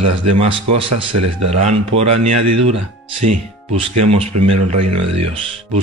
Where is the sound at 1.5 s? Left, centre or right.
Centre.